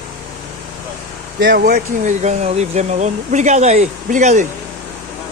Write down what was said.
They are working, we're gonna leave them alone. Obrigado aí, obrigado aí.